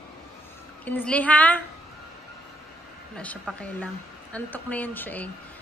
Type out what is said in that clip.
Kinsley, ha? Wala siya pakialam. Antok na yan siya eh.